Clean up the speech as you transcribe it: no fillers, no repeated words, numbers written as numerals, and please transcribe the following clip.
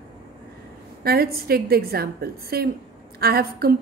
Now let's take the example. Say I have